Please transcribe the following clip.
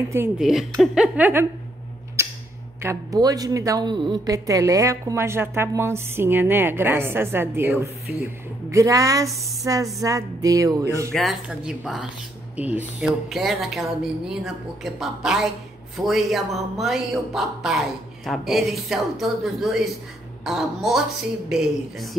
Entender. Acabou de me dar um peteleco, mas já tá mansinha, né? Graças a Deus. Eu fico. Graças a Deus. Eu gasto de baixo. Isso. Eu quero aquela menina porque papai foi a mamãe e o papai. Tá bom. Eles são todos dois a moça e beira.